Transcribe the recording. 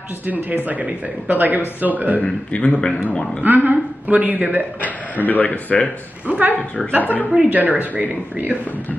Just didn't taste like anything, but like it was still good. Even the banana one was. What do you give it? Maybe like a 6. Okay. 6 or That's like a pretty generous rating for you.